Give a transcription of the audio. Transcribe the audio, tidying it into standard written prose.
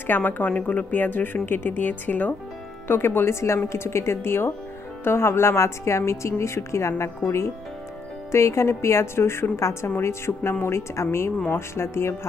আজকে আমাকে অনেকগুলো পেঁয়াজ রসুন কেটে দিয়েছিল, তো ওকে বলেছিলাম কিছু কেটে দিও। তো ভাবলাম আজকে আমি চিংড়ি শুটকি রান্না করি। তো এখানে পেঁয়াজ রসুন কাঁচামরিচ শুকনা মরিচ আমি মশলা দিয়ে।